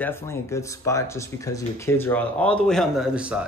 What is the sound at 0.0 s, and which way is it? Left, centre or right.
Speech, centre.